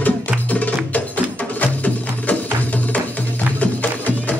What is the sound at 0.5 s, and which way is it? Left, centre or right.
Music, left.